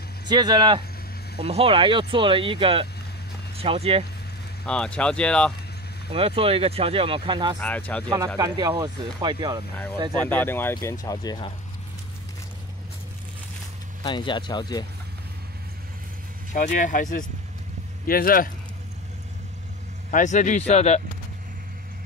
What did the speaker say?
接着呢，我们后来又做了一个桥接啊，桥接咯。我们又做了一个桥接，我们看它，桥接，看它干掉或是坏掉了没？来，我换到另外一边桥接哈，看一下桥接，桥接还是颜色还是绿色的。